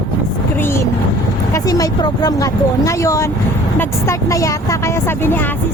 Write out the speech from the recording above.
Screen. Kasi may program nga doon. Ngayon, nag-start na yata. Kaya sabi ni Asi,